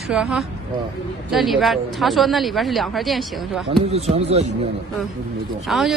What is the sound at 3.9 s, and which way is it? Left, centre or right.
Speech, right.